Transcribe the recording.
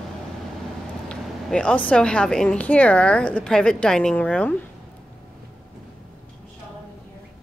We also have in here the private dining room.